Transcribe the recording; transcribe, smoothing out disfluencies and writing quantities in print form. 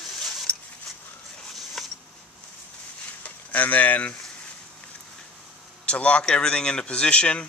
And then to lock everything into position,